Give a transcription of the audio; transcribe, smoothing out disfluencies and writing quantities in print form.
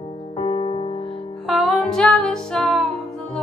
Oh, I'm jealous of the